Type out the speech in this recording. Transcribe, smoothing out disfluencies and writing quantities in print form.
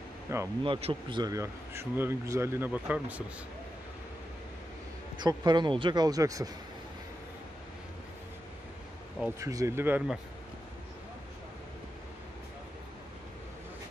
Ya bunlar çok güzel ya. Şunların güzelliğine bakar mısınız? Çok paran olacak, alacaksın. 650 vermem.